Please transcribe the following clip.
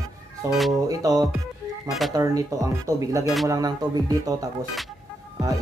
So ito, mataturn nito ang tubig. Lagyan mo lang ng tubig dito, tapos